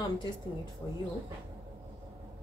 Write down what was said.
I'm testing it for you.